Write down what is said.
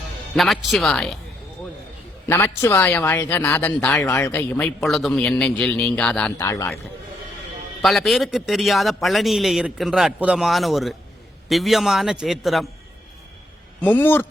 நமச்சிவாய நமச்சிவாய வாழ்க, நாதன் தாழ் வாழ்க, இமைப்பொழுதும் என் நெஞ்சில் நீங்காதான் தாழ்வாழ்க. பல பேருக்கு தெரியாத பழனியிலே இருக்கின்ற அற்புதமான ஒரு திவ்யமான சேத்திரம் மும்மூர்த்தி.